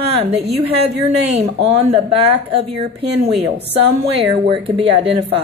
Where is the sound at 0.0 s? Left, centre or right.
Right.